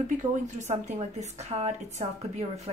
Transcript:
Could be going through something like this card itself could be a reflection.